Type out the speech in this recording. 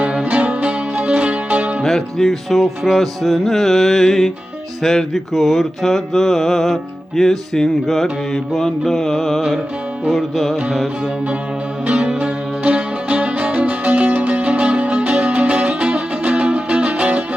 Mertlik sofrasını serdik ortada, yesin garibanlar orada her zaman.